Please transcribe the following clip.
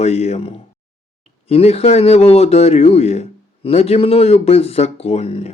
Твоєму, і нехай не володарює наді мною беззаконня.